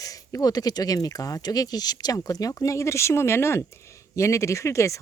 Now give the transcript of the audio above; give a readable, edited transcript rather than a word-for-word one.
이거 어떻게 쪼갭니까? 쪼개기 쉽지 않거든요. 그냥 이대로 심으면은 얘네들이 흙에서.